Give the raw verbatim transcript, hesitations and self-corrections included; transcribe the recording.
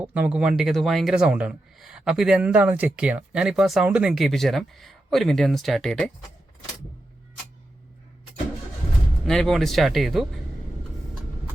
നമുക്ക് വണ്ടിക്കകത്ത് ഭയങ്കര സൗണ്ടാണ്. അപ്പോൾ ഇതെന്താണെന്ന് ചെക്ക് ചെയ്യണം. ഞാനിപ്പോൾ ആ സൗണ്ട് നിങ്ങൾക്ക് കേൾപ്പിച്ചു തരാം. ഒരു മിനിറ്റ്, ഒന്ന് സ്റ്റാർട്ട് ചെയ്യട്ടെ. ഞാനിപ്പോൾ വണ്ടി സ്റ്റാർട്ട് ചെയ്തു.